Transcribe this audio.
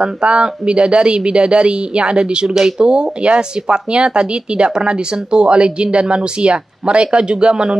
Tentang bidadari-bidadari yang ada di surga itu, ya, sifatnya tadi tidak pernah disentuh oleh jin dan manusia. Mereka juga